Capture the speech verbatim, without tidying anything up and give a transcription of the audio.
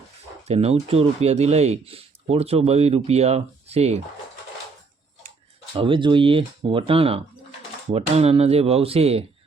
તે નવસો રૂપિયાથી લઈ સોળસો બાવીસ રૂપિયા છે. હવે જોઈએ વટાણા. વટાણાના જે ભાવ છે.